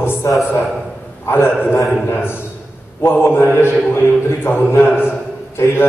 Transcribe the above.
السافة على دماء الناس، وهو ما يجب أن يدركه الناس كي لا.